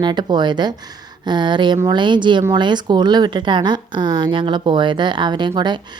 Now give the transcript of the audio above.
പോയത്. റിയമോളെയും ജിയമോളെയും സ്കൂളിൽ വിട്ടിട്ടാണ് ഞങ്ങൾ പോയത്. അവരെയും കൂടെ.